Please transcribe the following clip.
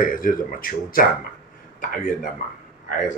也是什么酋长嘛，大员的嘛，还有。